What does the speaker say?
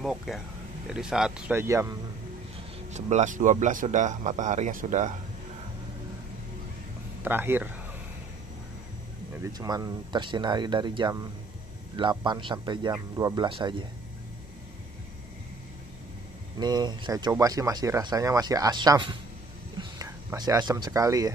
Ya. Jadi saat sudah jam 11-12 sudah mataharinya sudah terakhir. Jadi cuman tersinari dari jam 8 sampai jam 12 saja. Ini saya coba sih masih rasanya masih asam. Masih asam sekali ya.